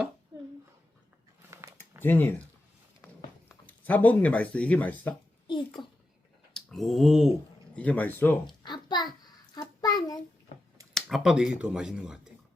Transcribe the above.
응. 제니, 사 먹은 게 맛있어? 이게 맛있어? 이거. 오, 이게 맛있어? 아빠는? 아빠도 이게 더 맛있는 것 같아.